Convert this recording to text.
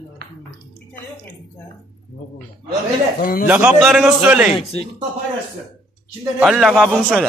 Lakaplarınızı söyleyin. Grupta paylaşsın. Kimde ne Ali lakabını söyle.